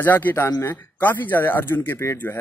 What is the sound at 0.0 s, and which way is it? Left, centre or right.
Speech, left.